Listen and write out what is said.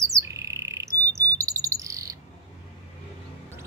(no speech)